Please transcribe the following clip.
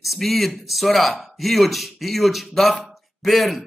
Speed سرعة، huge huge ضخم، burn.